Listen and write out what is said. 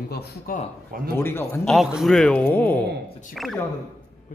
과 후가 머리가 완전 아, 그래요? 지금 하는.